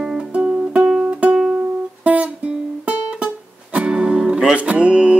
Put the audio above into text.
No escucho.